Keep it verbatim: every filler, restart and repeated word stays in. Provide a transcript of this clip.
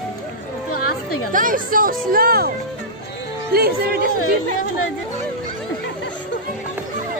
তো আসতে গেল। That is so slow. Please, let me just.